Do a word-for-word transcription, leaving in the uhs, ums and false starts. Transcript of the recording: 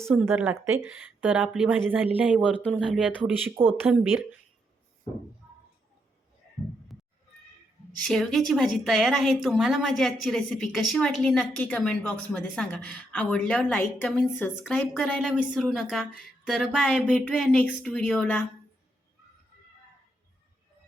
सुंदर लागते. तर आपली भाजी झालेली आहे. वरतून घालूया थोडीशी कोथिंबीर. शेवग्याची भाजी तयार आहे. तुम्हाला माझी आजची रेसिपी कशी वाटली नक्की कमेंट बॉक्समध्ये सांगा. आवडल्यावर like, comment, subscribe करायला विसरू नका. तर बाय, भेटूया नेक्स्ट व्हिडिओला.